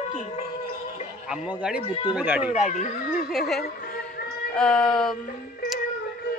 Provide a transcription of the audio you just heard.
କି? ଆମ ଗାଡ଼ି, ବୁଟୁର ଗାଡ଼ି। ଗାଡ଼ି।